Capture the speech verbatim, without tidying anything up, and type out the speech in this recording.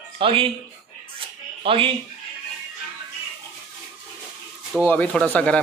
Oggy Oggy. तो अभी थोड़ा सा गर्म।